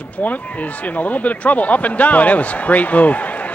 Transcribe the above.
Opponent is in a little bit of trouble, up and down. Boy, that was a great move.